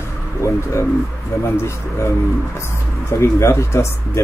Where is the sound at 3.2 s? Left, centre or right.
Left.